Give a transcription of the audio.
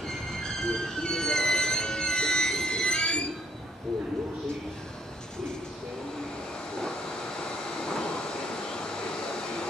Will soon arrive on station 2. For your safety, please stand behind.